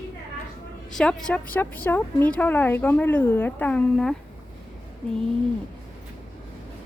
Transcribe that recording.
ช็อปช็อปช็อปช็อปมีเท่าไหร่ก็ไม่เหลือตังค์นะ นี่